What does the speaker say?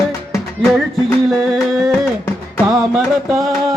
எழுச்சியிலே தாமரத்தா.